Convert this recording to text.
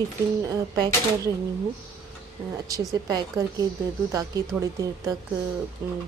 Tiffin pack कर रही हूँ, अच्छे से पैक करके दे दूँ ताकि थोड़ी देर तक।